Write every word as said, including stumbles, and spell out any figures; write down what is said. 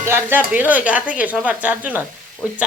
আর যা বেরোয় গা থেকে সবার চারজনার ওই।